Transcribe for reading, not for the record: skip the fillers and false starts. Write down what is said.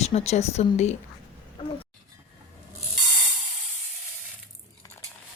వచ్చేస్తుంది.